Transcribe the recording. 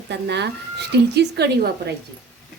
करताना स्टीलचीच कढई वापरायची.